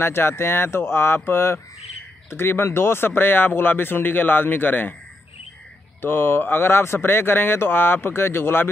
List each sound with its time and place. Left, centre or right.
0.0 s speech: left
5.9 s speech: left